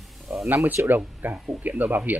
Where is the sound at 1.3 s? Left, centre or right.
Right.